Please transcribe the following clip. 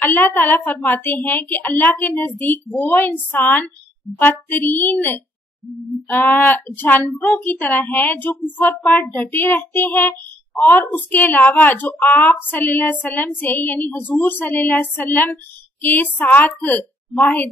अल्लाह ताला फरमाते हैं कि अल्लाह के नज़दीक वो इंसान बदतरीन जानवरों की तरह है जो कुफर पर डटे रहते हैं, और उसके अलावा जो आप सल्लल्लाहु अलैहि वसल्लम से यानी हुज़ूर सल्लल्लाहु अलैहि वसल्लम के साथ।